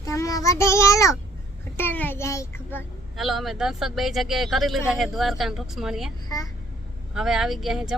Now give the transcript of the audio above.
તમે બધા હાલો હોટલમાં જાય ખબર. હાલો, અમે દર્શન બે જગ્યાએ કરી લીધા છે, દ્વારકા અને રૂક્ષ્મણીએ. હા. હવે આવી ગયા છે.